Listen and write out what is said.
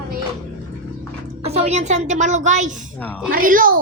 Asawa niyan si Auntie Marlo, guys. Oo. Marilo.